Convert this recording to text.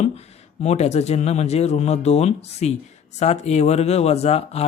मोठ्याचं चिन्ह म्हणजे ऋण 2 सी, 7 ए वर्ग वजा 8.